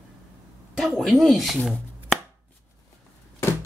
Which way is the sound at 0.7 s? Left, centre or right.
Centre.